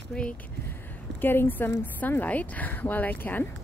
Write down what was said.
Break, getting some sunlight while I can.